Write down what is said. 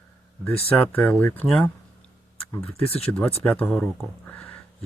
10 липня 2025 року.